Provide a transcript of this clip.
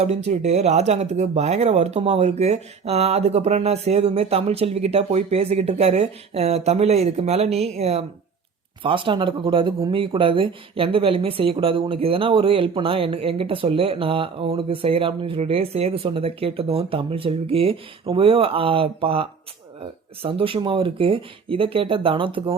அப்படின்னு சொல்லிட்டு ராஜாங்கத்துக்கு பயங்கர வருத்தமாகவும் இருக்குது. அதுக்கப்புறம் என்ன, சேதுமே தமிழ் செல்வி கிட்ட போய் பேசிக்கிட்டு இருக்காரு. தமிழை இதுக்கு மேலே நீ ஃபாஸ்ட்டாக நடக்கக்கூடாது, கும்மிக்கக்கூடாது, எந்த வேலையுமே செய்யக்கூடாது. உனக்கு எதனா ஒரு ஹெல்ப்னா என்கிட்ட சொல்லு, நான் உனக்கு செய்கிறேன் அப்படின்னு சொல்லிட்டு சேது சொன்னதை கேட்டதும் தமிழ் செல்விக்கு ரொம்பவே சந்தோஷமாகவும் இருக்குது. இதை கேட்ட தனத்துக்கும்.